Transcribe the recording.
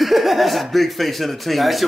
This is Big Face Entertainment. That's your